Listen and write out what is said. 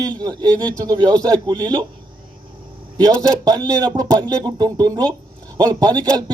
ఏదైతుందో వ్యవసాయ కూలీలు వ్యవసాయ పని లేనప్పుడు పని లేకుండా ఉంటుండ్రు. వాళ్ళు పని కల్పి.